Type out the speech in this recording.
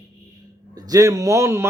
যে মন।